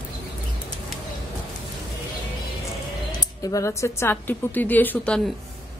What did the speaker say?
এবার আছে 4টি পুঁতি দিয়ে সুতা।